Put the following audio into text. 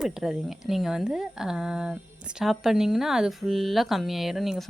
விட்டுறாதீங்க. நீங்கள் வந்து ஸ்டாப் பண்ணிங்கன்னா அது ஃபுல்லாக கம்மியாயிரும். நீங்கள்.